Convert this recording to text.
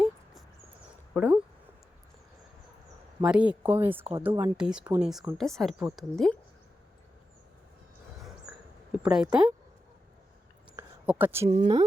ఇప్పుడు మరీ ఎక్కువ వేసుకోవద్దు, 1 టీ స్పూన్ వేసుకుంటే సరిపోతుంది. ఇప్పుడైతే ఒక చిన్న